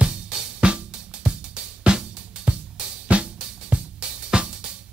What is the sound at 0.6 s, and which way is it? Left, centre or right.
Music, right.